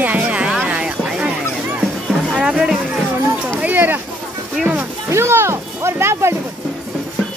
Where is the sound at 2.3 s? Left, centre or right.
Centre.